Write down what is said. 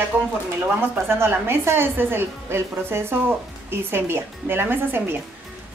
Ya conforme lo vamos pasando a la mesa, este es el proceso y se envía. De la mesa se envía.